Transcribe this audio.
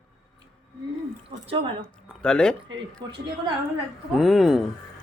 হচ্ছেও ভালো। তাহলে সর্ষে দিয়ে করলে আরো ভালো লাগতো। হুম।